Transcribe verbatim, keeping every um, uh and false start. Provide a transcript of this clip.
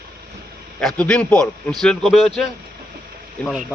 এতদিন পর ইনসিডেন্ট কবে হয়েছে?